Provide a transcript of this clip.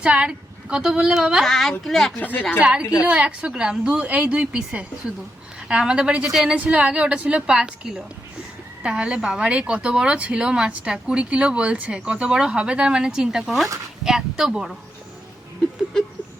4 কত বললে বাবা? 4 কিলো 100 গ্রাম। 4 কিলো 100 গ্রাম এই দুই পিসে শুধু। আর আমাদের বাড়ি যেটা এনেছিল আগে ওটা ছিল 5 কিলো। তাহলে বাবার এই কত বড় ছিল মাছটা, 20 কিলো বলছে, কত বড় হবে তার মানে চিন্তা করুন, এত বড়।